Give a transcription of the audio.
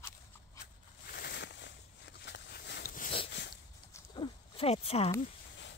แฝดสาม